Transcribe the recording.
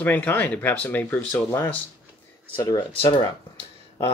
To mankind, and perhaps it may prove so at last, etc., etc.